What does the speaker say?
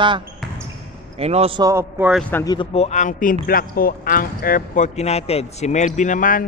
And also, of course, nandito po ang Team Black po, ang Airport United. Si Melvin naman.